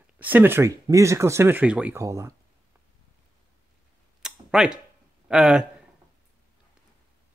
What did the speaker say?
Symmetry. Musical symmetry is what you call that. Right.